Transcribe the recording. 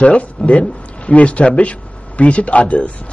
Then you establish peace with others.